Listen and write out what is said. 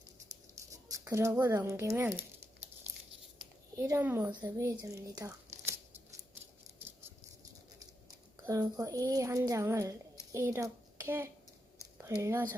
그러고 넘기면 이런 모습이 됩니다. 그리고 이 한 장을 이렇게 벌려줘.